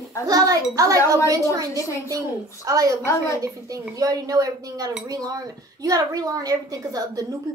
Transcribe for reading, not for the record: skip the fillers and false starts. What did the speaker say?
I like adventuring different things. I like adventuring different things. You already know everything. You gotta relearn. You gotta relearn everything because of the new people.